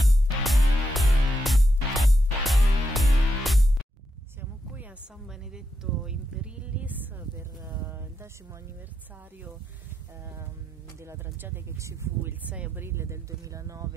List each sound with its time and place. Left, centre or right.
0.4 s music: centre
4.4 s a sound: right
5.2 s a sound: centre; by 8.5 s right
10.2 s music: right
11.0 s speech: right
12.5 s speech: centre
12.8 s speech: right